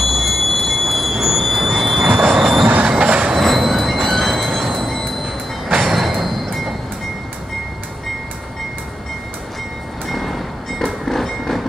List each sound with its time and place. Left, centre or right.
0.0 s train: centre
2.1 s train: centre
3.1 s train: right
3.3 s train: centre
5.7 s train: centre
10.0 s train: centre